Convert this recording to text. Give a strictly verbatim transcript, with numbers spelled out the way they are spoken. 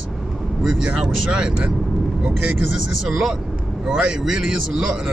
with Yahawashi, man. Okay, because it's, it's a lot. All right, it really is a lot, and a